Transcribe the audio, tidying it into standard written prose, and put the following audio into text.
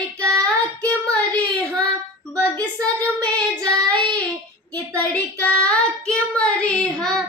के मरिहा बगसर में जाई के तड़का के मरिहा।